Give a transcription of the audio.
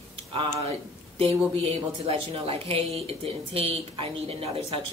They will be able to let you know, like, hey, it didn't take. I need another touch.